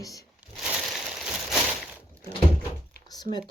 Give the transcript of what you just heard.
Так, сметана.